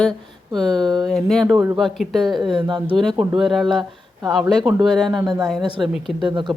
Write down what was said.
എന്നെ കണ്ട് ഒഴിവാക്കിയിട്ട് നന്ദുവിനെ കൊണ്ടുവരാനുള്ള, അവളെ കൊണ്ടുവരാനാണ് നയനെ ശ്രമിക്കുന്നതെന്നൊക്കെ.